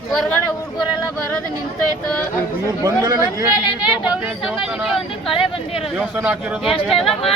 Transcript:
ಹೊರಗಡೆ ಹುಡುಗರೆಲ್ಲ ಬರೋದು ನಿಂತೋಯ್ತು. ಇವ್ರು ಬಂದ್ಮೇಲೆ ಬಂದ್ಮೇಲೆನೆ ಡೌರಿ ಸಮಾಜಕ್ಕೆ ಒಂದು ಕಳೆ ಬಂದಿರೋದು. ದೇವಸ್ಥಾನ ಹಾಕಿರೋದು. ಎಷ್ಟೆಲ್ಲ.